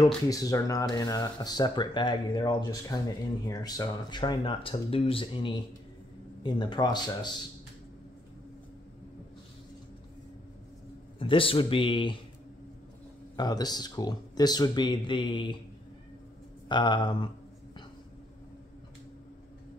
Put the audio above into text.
Little pieces are not in a separate baggie. They're all just kind of in here. So I'm trying not to lose any in the process. This would be, oh, this is cool. This would be the